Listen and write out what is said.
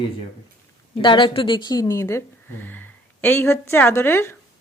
যাবে। দাঁড়া একটু দেখিয়ে নি এদের। এই হচ্ছে আদরের।